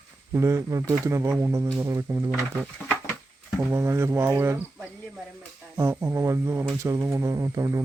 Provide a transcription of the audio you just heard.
പുള്ളി വെട്ടുവത്തിന് കൊണ്ടുവന്ന് വിറകെടുക്കാൻ വേണ്ടി വന്നപ്പോൾ ഒരെണ്ണം ചിലപ്പോൾ വാ പോയാൽ വലിയ മരം വെട്ടാൻ. ആ, ഒരെണ്ണം വലുതും ഒരെണ്ണം ചെറുതും കൊണ്ട് വെട്ടാൻ വേണ്ടി.